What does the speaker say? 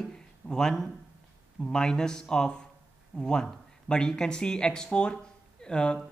1 minus of 1. But you can see x4.